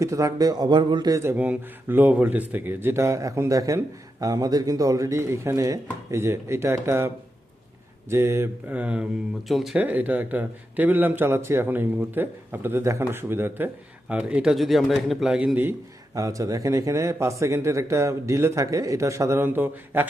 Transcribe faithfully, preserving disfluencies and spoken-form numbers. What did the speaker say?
থাকবে over voltage এবং low voltage থেকে, যেটা এখন দেখেন আমাদের কিন্তু অলরেডি এখানে এই যে এটা একটা যে চলছে, এটা একটা টেবিল ল্যাম্প চালাচ্ছি এখন এই মুহূর্তে আপনাদের দেখানোর সুবিধার্থে। আর এটা যদি আমরা এখানে প্লাগ ইন দিই, আচ্ছা দেখেন এখানে পাঁচ সেকেন্ডের একটা ডিলে থাকে, এটা সাধারণত এক।